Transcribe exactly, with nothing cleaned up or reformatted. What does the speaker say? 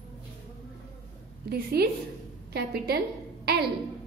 This is capital L.